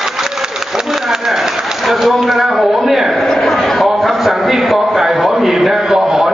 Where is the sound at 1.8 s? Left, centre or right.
Centre.